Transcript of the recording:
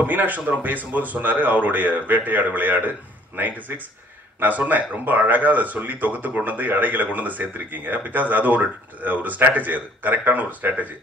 மீனாட்சி சுந்தரம் பேசும்போது சொன்னாரு, அவருடைய வேட்டையாடு விளையாடு 96. நான் சொன்னேன், ரொம்ப அழகா அதை சொல்லி தொகுத்து கொண்டு வந்து அழகில கொண்டு வந்து சேர்த்திருக்கீங்க. Because அது ஒரு ஸ்ட்ராட்டஜி, அது கரெக்டான ஒரு ஸ்ட்ராட்டஜி.